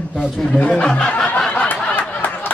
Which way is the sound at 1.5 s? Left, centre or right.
Left.